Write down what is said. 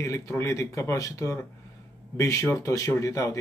Electrolytic capacitor, be sure to short it out.